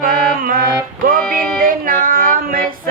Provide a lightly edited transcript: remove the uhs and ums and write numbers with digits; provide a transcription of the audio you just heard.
गोविंद नाम।